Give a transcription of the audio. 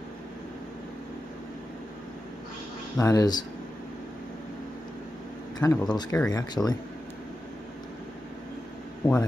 That is kind of a little scary, actually. What a